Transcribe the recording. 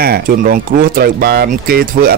ជនរងគ្រោះត្រូវបានគេធ្វើអ